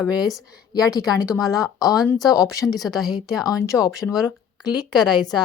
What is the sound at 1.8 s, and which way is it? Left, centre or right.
A woman's voice, left.